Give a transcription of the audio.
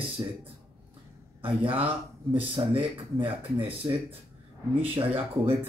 היה מסלק מהכנסת מי שהיה קורא.